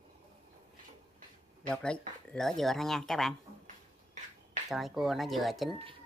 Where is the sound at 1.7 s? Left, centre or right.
Centre.